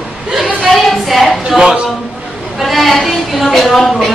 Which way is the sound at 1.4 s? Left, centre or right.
Centre.